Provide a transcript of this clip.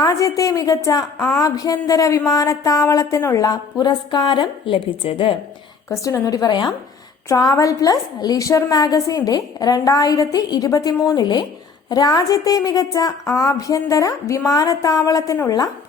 രാജ്യത്തെ മികച്ച ആഭ്യന്തര വിമാനത്താവളത്തിനുള്ള പുരസ്കാരം ലഭിച്ചത്? ക്വസ്റ്റ്യൻ ഒന്നുകൂടി പറയാം. Travel plus leisure മാഗസിന്റെ 2023-ലെ രാജ്യത്തെ മികച്ച ആഭ്യന്തര വിമാനത്താവളത്തിനുള്ള